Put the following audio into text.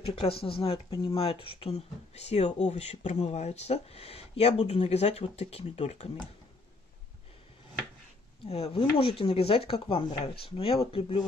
Прекрасно знают, понимают, что все овощи промываются. Я буду нарезать вот такими дольками. Вы можете нарезать, как вам нравится. Но я вот люблю.